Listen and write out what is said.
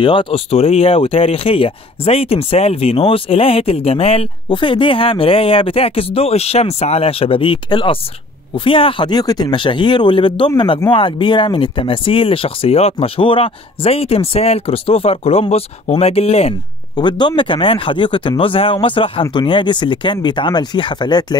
أسطورية وتاريخية زي تمثال فينوس إلهة الجمال، وفي إيديها مراية بتعكس ضوء الشمس على شبابيك القصر. وفيها حديقة المشاهير واللي بتضم مجموعة كبيرة من التماثيل لشخصيات مشهورة زي تمثال كريستوفر كولومبوس وماجلان. وبتضم كمان حديقة النزهة ومسرح أنطونيادس اللي كان بيتعمل فيه حفلات.